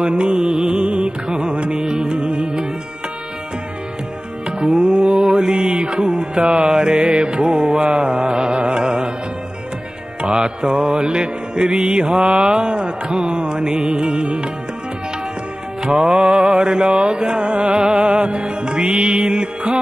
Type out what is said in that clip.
খনি কুঁৱলী সূতাৰে বোৱা পাতল ৰিহাখনি থৰ লগা বিল।